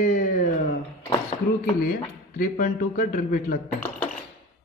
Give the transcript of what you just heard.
Screw के लिए 3.2 का ड्रिल बिट लगता है।